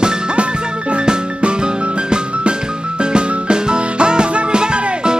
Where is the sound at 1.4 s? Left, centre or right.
Right.